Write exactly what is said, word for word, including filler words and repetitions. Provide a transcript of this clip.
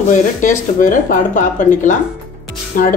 போயிடும், டேஸ்ட்டு போயிடும். இப்போ அடுப்பு ஆஃப் பண்ணிக்கலாம். நான் அடுப்பு.